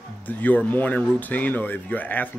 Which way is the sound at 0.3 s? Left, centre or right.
Left.